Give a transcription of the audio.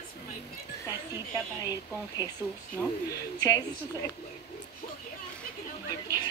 Tacita para ir con Jesús, ¿no? O sea, eso es.